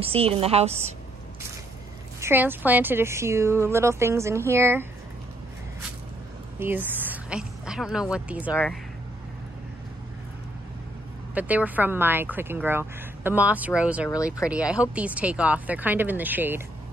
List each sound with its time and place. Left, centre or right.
0.0 s a woman's voice: centre
2.1 s a woman's voice: centre
6.6 s a woman's voice: centre
11.3 s speech: centre
14.1 s speech: centre
14.5 s speech: centre